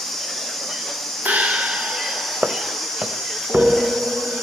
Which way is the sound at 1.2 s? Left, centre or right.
Right.